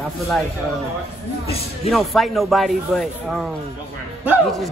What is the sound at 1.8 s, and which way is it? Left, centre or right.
Speech, centre.